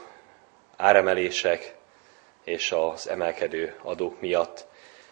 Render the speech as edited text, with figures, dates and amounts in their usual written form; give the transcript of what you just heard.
Áremelések és az emelkedő adók miatt.